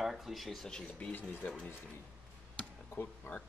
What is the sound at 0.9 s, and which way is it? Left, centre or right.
Speech, left.